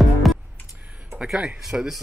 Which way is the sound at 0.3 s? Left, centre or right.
Centre.